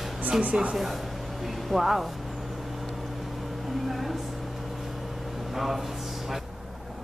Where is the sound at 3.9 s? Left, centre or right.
Centre.